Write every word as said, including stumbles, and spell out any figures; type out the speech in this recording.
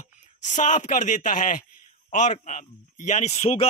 साफ कर देता है और यानी शुगर।